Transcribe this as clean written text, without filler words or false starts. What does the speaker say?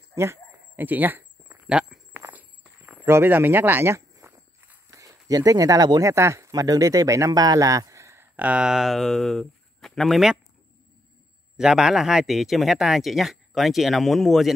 Nhá anh chị nhá. Đó. Rồi bây giờ mình nhắc lại nhá. Diện tích người ta là 4 hecta, mặt đường DT 753 là 50 m. Giá bán là 2 tỷ trên 1 hecta anh chị nhá. Còn anh chị nào muốn mua diện